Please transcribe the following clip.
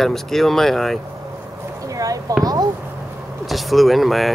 Got a mosquito in my eye. In your eyeball? It just flew into my eye.